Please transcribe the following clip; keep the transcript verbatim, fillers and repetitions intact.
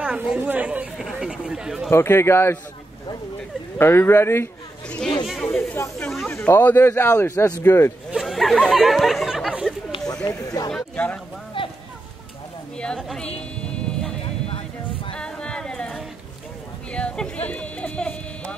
Okay, guys. Are you ready? Oh, there's Alice. That's good. We are freedom, Amadala. We are free.